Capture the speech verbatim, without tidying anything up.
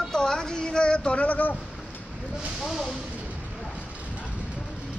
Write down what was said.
导航机应该导到那个。